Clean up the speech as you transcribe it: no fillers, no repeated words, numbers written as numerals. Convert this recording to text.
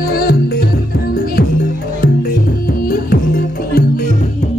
Tentrem ing bumi pertiwi.